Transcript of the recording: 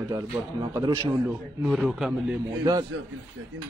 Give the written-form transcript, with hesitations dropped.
موديل برك، ما نقدروش نورو كامل les modèles.